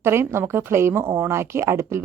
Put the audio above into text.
ഇത്രയും നമുക്ക് ഫ്ലെയിം ഓണാക്കി അടുപ്പിൽ.